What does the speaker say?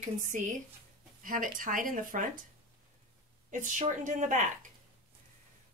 You can see I have it tied in the front. It's shortened in the back.